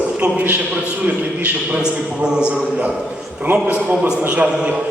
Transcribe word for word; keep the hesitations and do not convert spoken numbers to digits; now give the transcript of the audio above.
Хто більше працює, той більше, в принципі, повинен заробляти. Тернопільська область, на жаль, є.